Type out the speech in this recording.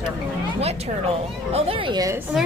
What turtle? Oh, there he is.